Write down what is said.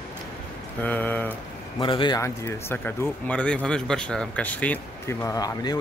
المرة ذي عندي sac à dos، المرة ذي ما فماش برشا مكشخين كيما عملناو.